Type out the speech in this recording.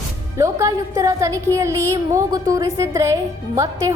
ಲೋಕಾಯುಕ್ತರ ತನಿಖೆಯಲ್ಲಿ ಮೂಗು ತೂರಿಸಿದ್ರೆ ಮತ್ತೆ.